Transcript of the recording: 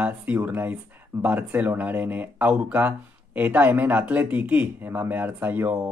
Ziur naiz Bartzelonaren aurka, eta hemen Atletiki eman behar zaio.